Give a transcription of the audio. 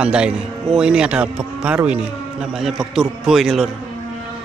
Anda ini. Oh, ini ada box baru ini, namanya box turbo ini lur.